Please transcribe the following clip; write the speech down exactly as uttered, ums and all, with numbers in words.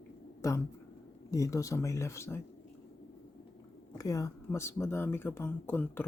thumb dito sa may left side. Kaya mas madami ka pang control.